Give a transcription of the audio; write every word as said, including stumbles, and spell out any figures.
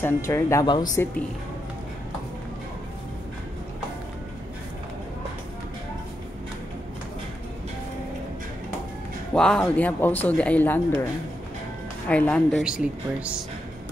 Center, Davao City. Wow, they have also the Islander, Islander slippers.